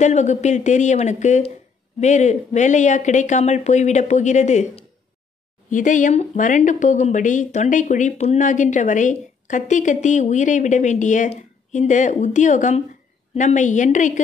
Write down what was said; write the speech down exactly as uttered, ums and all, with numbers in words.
முதல் வகுப்பில் தேறியவனுக்கு வேறு வேலையா கிடைக்காமல் போய்விடப் போகிறது? இதயம் வறண்டு போகும்படி தொண்டைக்குழி புண்ணாகின்ற வரை கத்தி கத்தி உயிரை விட வேண்டிய இந்த உத்தியோகம் நம்மை என்றைக்கு